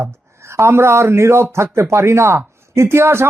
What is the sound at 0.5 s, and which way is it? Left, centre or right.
Speech, right.